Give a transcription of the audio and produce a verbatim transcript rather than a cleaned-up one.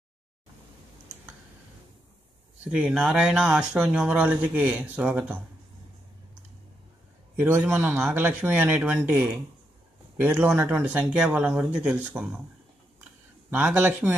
Shri Narayana astro న్యూమరాలజీకి స్వాగతం. ఈరోజు మనం నాగలక్ష్మి అనేటువంటి పేరులో ఉన్నటువంటి సంఖ్యాబలం గురించి తెలుసుకుందాం. నాగలక్ష్మి.